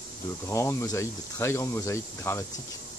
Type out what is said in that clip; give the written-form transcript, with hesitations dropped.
De grandes mosaïques, de très grandes mosaïques dramatiques.